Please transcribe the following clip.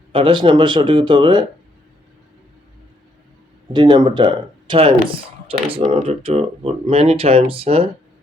28 নম্বর সঠিক উত্তর হবে ডি নাম্বারটা, টাইমস। টাইমস মানে ওটা একটু মেনি টাইমস, হ্যাঁ।